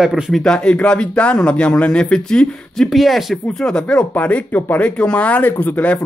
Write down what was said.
Prossimità e gravità, non abbiamo l'NFC, GPS funziona davvero parecchio parecchio male, questo telefono.